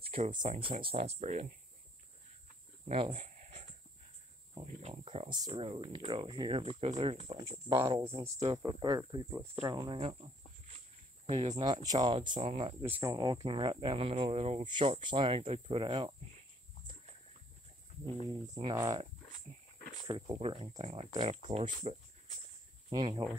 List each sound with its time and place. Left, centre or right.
0.0 s speech: right
2.9 s a sound: right
4.6 s speech: right
11.2 s speech: right
12.8 s speech: centre
18.3 s speech: centre
20.1 s speech: right